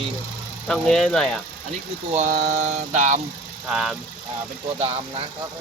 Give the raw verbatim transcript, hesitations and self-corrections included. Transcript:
ต้องเงี้ยหน่อยอ่ะ อันนี้คือตัวดาม ตาม อ่าเป็นตัวดามนะก็